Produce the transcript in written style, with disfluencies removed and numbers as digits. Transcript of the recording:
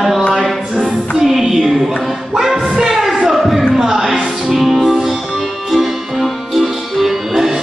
I'd like to see you. Way upstairs up in my suite. Let's